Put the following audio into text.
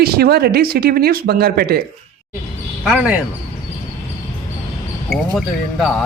Shivareddy, CTV news, Bangarpet. ಕಾರಣ ಏನು? 9ರಿಂದ.